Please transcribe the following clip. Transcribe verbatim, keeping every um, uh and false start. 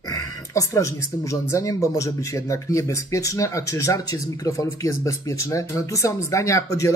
Ostrożnie z tym urządzeniem, bo może być jednak niebezpieczne. A czy żarcie z mikrofalówki jest bezpieczne? No, tu są zdania podzielone.